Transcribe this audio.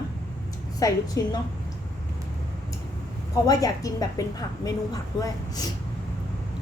ใส่ลูกชิ้นเนาะ เพราะว่าอยากกินแบบเป็นผักเมนูผักด้วย